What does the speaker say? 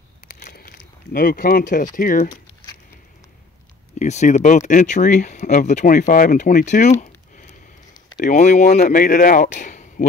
No contest here. You can see the both entry of the 25 and 22. The only one that made it out was